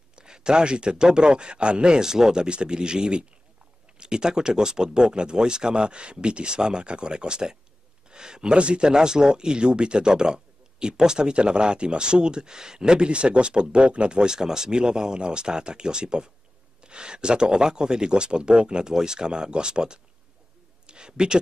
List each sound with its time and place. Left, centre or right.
0.1 s a man's voice: right
2.0 s a man's voice: centre